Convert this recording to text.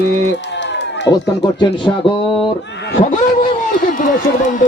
অবস্থান করছেন সাগর, সাগরের বল কিন্তু দর্শক বন্ধু।